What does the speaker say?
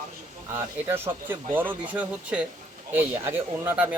আর এটা সবচেয়ে বড় বিষয় হচ্ছে এই আগে ওড়নাটা আমি।